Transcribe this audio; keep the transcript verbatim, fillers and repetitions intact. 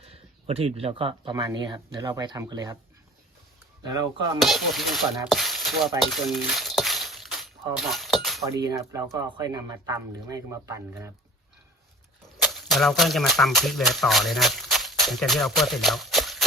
วัตถุดิบเราก็ประมาณนี้ครับ เดี๋ยวเราไปทำกันเลยครับ แล้วเราก็มาคั่วพริกกันก่อนนะครับคั่วไปจน พอเหมาะพอดีนะครับ เราก็ค่อยนำมาตำหรือไม่ก็มาปั่นกันครับ แล้วเราก็จะมาตำพริกเลยต่อเลยนะครับ หลังจากที่เราคั่วเสร็จแล้ว